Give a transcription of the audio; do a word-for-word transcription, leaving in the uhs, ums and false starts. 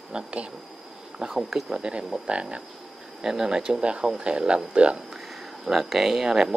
Nó kém, nó không kích vào cái rẹp mô ta ngắt. Nên là chúng ta không thể lầm tưởng là cái rẹp.